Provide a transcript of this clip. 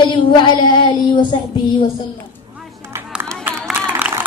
وعلى آله وصحبه وسلم.